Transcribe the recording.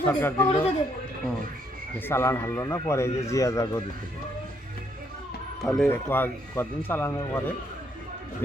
সরকার দিল, চালান হারলো না, পরে এই যে জিয়া জাগো দিতে। তাহলে কদিন চালানোর পরে।